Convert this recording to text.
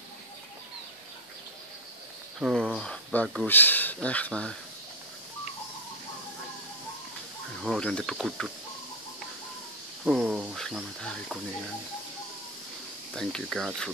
Oh, bagus, echt waar. We horen de perkutut. Oh, selamat Hari Kuningan. Thank you, God, for